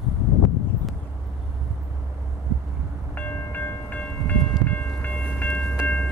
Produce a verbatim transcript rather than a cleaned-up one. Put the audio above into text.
(no speech)